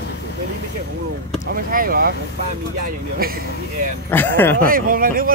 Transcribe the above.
ตัวนี้ไม่ใช่ของลุง เอาไม่ใช่เหรอ ของป้ามีย่าอย่างเดียวไม่เป็นของพี่แอน เฮ้ยผมเลยนึกว่า